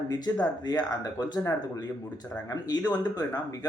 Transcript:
நிச்சயதார்த்தத்தையே அந்த கொஞ்ச நேரத்துக்குள்ளேயே முடிச்சிடுறாங்க. இது வந்து பார்த்தீங்கன்னா மிக